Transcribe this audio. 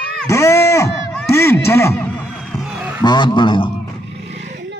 2 3 चलो, बहुत बढ़िया।